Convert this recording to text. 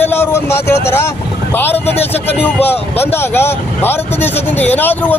ಅವರು ಒಂದು ಮಾತು ಹೇಳ್ತಾರ, ಭಾರತ ದೇಶಕ್ಕೆ ನೀವು ಬಂದಾಗ ಭಾರತ ದೇಶದಿಂದ ಏನಾದರೂ.